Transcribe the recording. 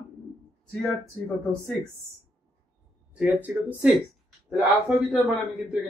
3 আর 3 কত? 6। 3 আর 3 কত? 6। তাহলে আলফা বিটার মান আমি কিন্তু এখানে।